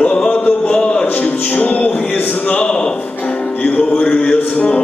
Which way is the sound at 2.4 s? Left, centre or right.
Left.